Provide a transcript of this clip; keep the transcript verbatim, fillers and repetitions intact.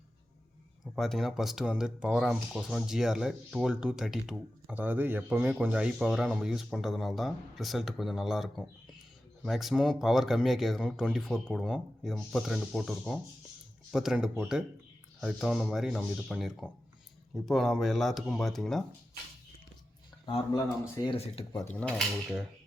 இப்போ பார்த்தீங்கன்னா ஃபஸ்ட்டு வந்து power ஆம்புக்கோசரம் ஜிஆரில் twelve to thirty two, அதாவது எப்போவுமே கொஞ்சம் ஹை பவராக நம்ம யூஸ் பண்ணுறதுனால தான் ரிசல்ட் கொஞ்சம் நல்லாயிருக்கும். மேக்ஸிமம் பவர் கம்மியாக கேட்குறவங்க டுவெண்ட்டி ஃபோர் போடுவோம். இது முப்பத்தி ரெண்டு போட்டிருக்கோம். முப்பத்தி ரெண்டு போட்டு அதுக்கு தகுந்த மாதிரி நம்ம இது பண்ணியிருக்கோம். இப்போது நம்ம எல்லாத்துக்கும் பார்த்தீங்கன்னா நார்மலாக நம்ம செய்கிற செட்டுக்கு பார்த்தீங்கன்னா உங்களுக்கு.